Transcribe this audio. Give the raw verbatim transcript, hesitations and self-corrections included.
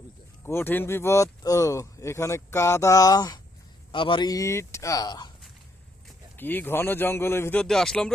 কঠিন বিপদ। ও এখানে কাদা, আবার ইট, আ, কি ঘন জঙ্গলের ভিতর দিয়ে আসলাম।